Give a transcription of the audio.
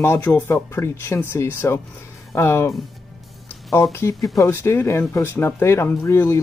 Module felt pretty chintzy, so I'll keep you posted and post an update. I'm really